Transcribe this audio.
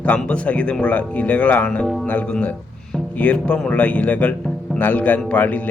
കമ്പ് സഹിതമുള്ള ഇലകളാണ് നൽകുന്നത്. ഈർപ്പമുള്ള ഇലകൾ നൽകാൻ പാടില്ല.